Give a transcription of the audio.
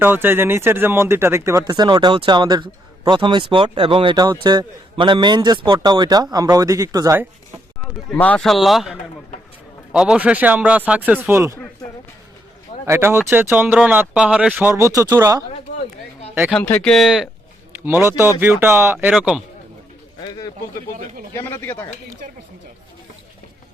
এটা হচ্ছে এই যে নিচের যে মন্দিরটা দেখতে পাচ্ছেন, ওটা হচ্ছে আমাদের প্রথম স্পট, এবং এটা হচ্ছে মানে মেইন যে স্পটটা ওইটা। আমরা ওইদিকে একটু যাই। মাশাআল্লাহ, অবশেষে আমরা সাকসেসফুল। এটা হচ্ছে চন্দ্রনাথ পাহাড়ের সর্বোচ্চ চূড়া। এখান থেকে মূলত ভিউটা এরকম। ক্যামেরার দিকে তাকা।